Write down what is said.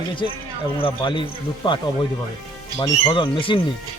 গেছে এবং ওরা বালি লুটপাট অবৈধভাবে বালি খোদন মেশিন নিয়ে।